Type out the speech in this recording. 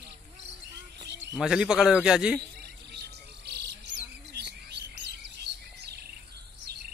मछली पकड़ रहे हो क्या जी?